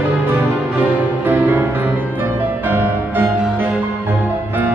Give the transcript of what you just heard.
(no speech)